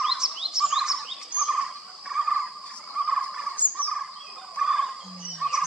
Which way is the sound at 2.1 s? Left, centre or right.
Centre.